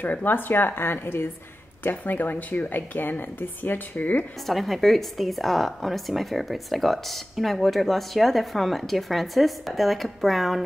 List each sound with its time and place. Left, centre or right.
0.0 s a woman's voice: left
4.5 s a woman's voice: centre